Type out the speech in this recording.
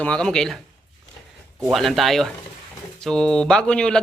Mga kamukil, kuha lang tayo. So bago nyo